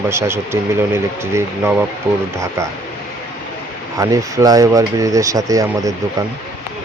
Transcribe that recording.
67, Milon electric, Nawabpur, Dhaka. Hanif flyover ব্রিজের সাথেই আমাদের দোকান।